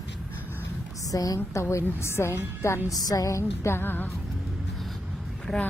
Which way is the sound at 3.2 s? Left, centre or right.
Left.